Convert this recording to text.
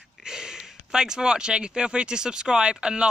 Thanks for watching. Feel free to subscribe and like.